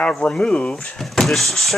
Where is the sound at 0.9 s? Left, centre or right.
Centre.